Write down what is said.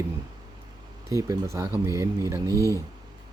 ที่เป็นภาษาเขมรมีดังนี้